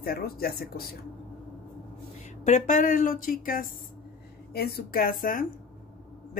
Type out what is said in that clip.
Este arroz ya se coció. Prepárenlo, chicas, en su casa.